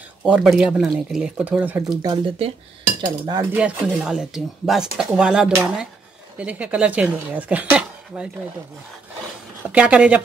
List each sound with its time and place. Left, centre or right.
0.2 s speech: centre; by 2.5 s right
3.0 s cutlery: centre
3.5 s speech: centre
9.7 s speech: centre